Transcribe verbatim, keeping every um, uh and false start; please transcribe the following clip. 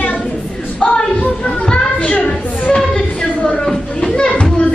Ой, бачу, свято цього року й не буде.